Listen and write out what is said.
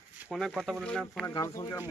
ফোনে কথা বলে না, ফোনে গান শুনছে।